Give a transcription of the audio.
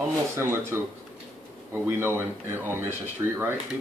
Almost similar to what we know on Mission Street, right?